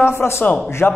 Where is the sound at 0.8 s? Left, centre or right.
Left.